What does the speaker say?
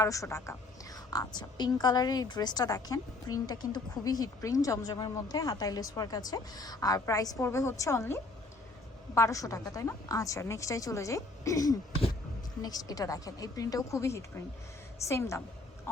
1200 টাকা। আচ্ছা, পিঙ্ক কালারের এই ড্রেসটা দেখেন, প্রিন্টটা কিন্তু খুবই হিট প্রিন্ট, জমজমের মধ্যে, হাতায় লেস ওয়ার্ক আছে। আর প্রাইস পড়বে হচ্ছে অনলি 1200 টাকা, তাই না? আচ্ছা, নেক্সটটাই চলে যাই। নেক্সট এটা দেখেন, এই প্রিন্টটাও খুবই hit print, same দাম।